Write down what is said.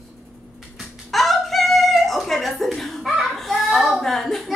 Okay, that's enough. All done.